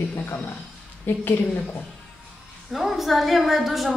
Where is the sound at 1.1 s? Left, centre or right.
Left.